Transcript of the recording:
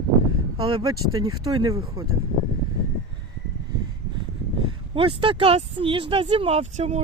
Але бачите, ніхто й не виходив. Ось така сніжна зима в цьому.